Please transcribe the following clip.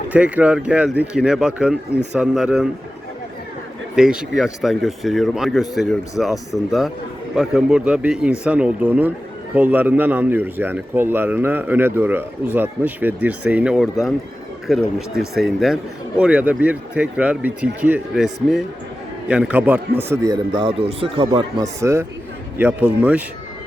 Tekrar geldik yine, bakın insanların değişik bir açıdan gösteriyorum. Gösteriyorum size aslında. Bakın burada bir insan olduğunun kollarından anlıyoruz yani. Kollarını öne doğru uzatmış ve dirseğini oradan kırılmış dirseğinden. Oraya da bir tekrar bir tilki resmi, yani kabartması diyelim daha doğrusu, kabartması yapılmış.